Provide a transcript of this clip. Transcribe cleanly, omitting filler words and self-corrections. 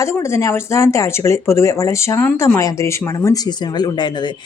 അതുകൊണ്ട് തന്നെ അവസാനത്തെ ആഴ്ചകളിൽ പൊതുവെ വളരെ ശാന്തമായ അന്തരീക്ഷമാണ് മുൻ സീസണുകളിൽ ഉണ്ടായിരുന്നത്.